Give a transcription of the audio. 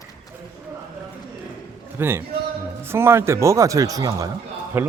대표님, 승마할 때 뭐가 제일 중요한가요?